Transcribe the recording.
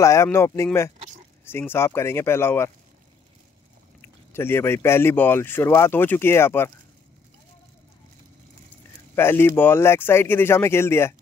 लाया हमने ओपनिंग में, सिंह साहब करेंगे पहला ओवर। चलिए भाई पहली बॉल शुरुआत हो चुकी है यहाँ पर। पहली ball leg side की दिशा में खेल दिया है।